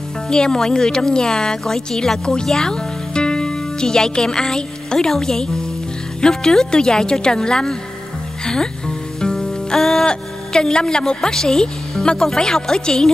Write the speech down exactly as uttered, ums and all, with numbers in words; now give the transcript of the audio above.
Nghe mọi người trong nhà gọi chị là cô giáo. Chị dạy kèm ai? Ở đâu vậy? Lúc trước tôi dạy cho Trần Lâm. Hả? Ờ, Trần Lâm là một bác sĩ mà còn phải học ở chị nữa.